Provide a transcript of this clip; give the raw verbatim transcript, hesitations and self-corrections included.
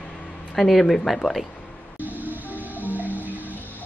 I need to move my body.